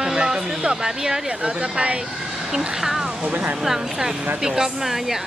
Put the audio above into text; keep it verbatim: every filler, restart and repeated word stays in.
รอซื้อตั๋วบาร์บี้แล้วเดี๋ยวเราจะไปกินข้าวหลังจากตีกอล์ฟมาอย่า